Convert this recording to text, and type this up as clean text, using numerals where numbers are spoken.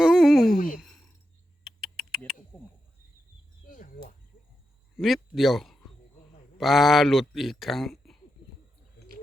เบียดคุ้ม นิดเดียว ปลาหลุดอีกครั้ง